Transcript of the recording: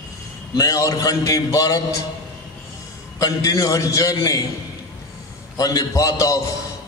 May our country Bharat continue her journey on the path of